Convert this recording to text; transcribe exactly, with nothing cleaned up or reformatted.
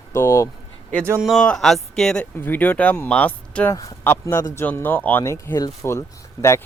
তো এজন্য আজকের ভিডিওটা মাস্ট আপনার জন্য অনেক হেল্পফুল। দেখেন।